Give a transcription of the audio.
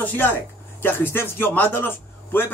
Η ΑΕΚ. Και αχρηστεύτηκε ο Μάνταλος που έπαιξε.